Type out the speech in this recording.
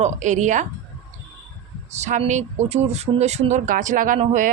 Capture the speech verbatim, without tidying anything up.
Area. সামনে প্রচুর সুন্দর সুন্দর গাছ লাগানো হয়ে।